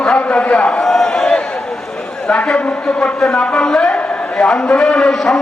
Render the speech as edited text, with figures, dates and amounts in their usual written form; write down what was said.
খালেদা জিয়া। তাকে মুক্ত করতে না পারলে এই আন্দোলন, এই।